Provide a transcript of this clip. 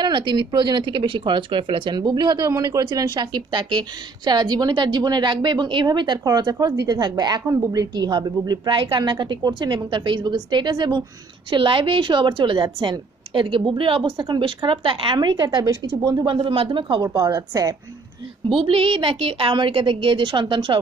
কেননা তিনি প্রয়োজনের থেকে বেশি খরচ করে ফেলেছেন। বুবলি হয়তো মনে করেছিলেন সাকিব তাকে সারা জীবনে তার জীবনে রাখবে এবং এইভাবেই তার খরচ দিতে থাকবে। এখন বুবলির কি হবে? বুবলি প্রায় কান্নাকাটি করছেন এবং তার ফেসবুক স্ট্যাটাস এবং সে লাইভে এসে আবার চলে যাচ্ছেন। এদিকে বুবলির অবস্থা এখন বেশ খারাপ, তা আমেরিকায় তার বেশ কিছু বন্ধু বান্ধবের মাধ্যমে খবর পাওয়া যাচ্ছে। বুবলি নাকি আমেরিকাতে গিয়ে যে সন্তান